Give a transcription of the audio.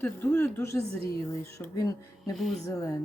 Дуже-дуже зрілий, щоб він не був зелений.